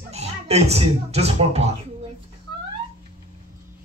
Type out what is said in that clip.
18, just one part.